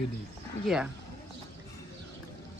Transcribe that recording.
Yeah.